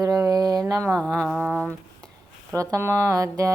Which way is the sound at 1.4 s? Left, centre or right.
Centre.